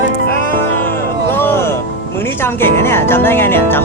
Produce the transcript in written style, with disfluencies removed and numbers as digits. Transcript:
มึงนี่จำเก่งนะเนี่ยจำได้ไงเนี่ยจำ